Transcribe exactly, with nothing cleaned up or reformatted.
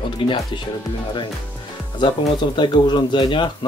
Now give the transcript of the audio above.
Odgniaty się robiły na rękę. A za pomocą tego urządzenia, no.